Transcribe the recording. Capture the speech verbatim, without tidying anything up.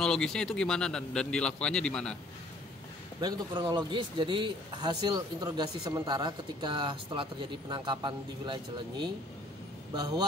Kronologisnya itu gimana dan, dan dilakukannya di mana? Baik, untuk kronologis, jadi hasil interogasi sementara ketika setelah terjadi penangkapan di wilayah Cileunyi, bahwa